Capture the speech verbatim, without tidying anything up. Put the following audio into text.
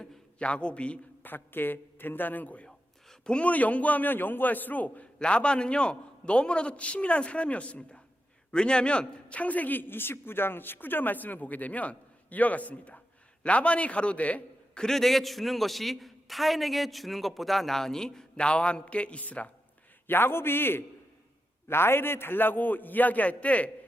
야곱이 받게 된다는 거예요. 본문을 연구하면 연구할수록 라반은요, 너무나도 치밀한 사람이었습니다. 왜냐하면 창세기 이십구 장 십구 절 말씀을 보게 되면 이와 같습니다. 라반이 가로되 그를 내게 주는 것이 타인에게 주는 것보다 나으니 나와 함께 있으라. 야곱이 라헬을 달라고 이야기할 때.